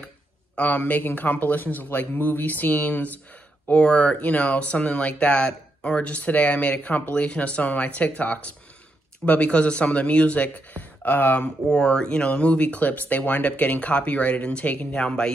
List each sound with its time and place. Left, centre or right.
0.6 s speech: left
11.4 s speech: centre